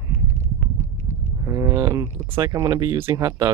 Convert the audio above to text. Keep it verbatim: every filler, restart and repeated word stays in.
Um, looks like I'm gonna be using hot dog.